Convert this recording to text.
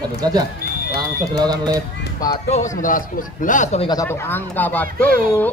Tentu saja langsung dilakukan oleh Pado, sementara 10-11 3-1 angka Pado.